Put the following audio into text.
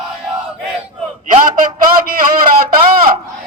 ಯಾತಕ್ಕಾಗಿ ಹೋರಾಟ?